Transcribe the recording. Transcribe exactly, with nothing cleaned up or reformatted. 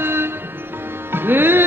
(no speech)